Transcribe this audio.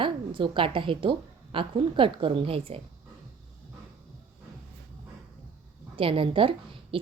जो काट आहे तो आखून कट करून घ्यायचा आहे. त्यानंतर.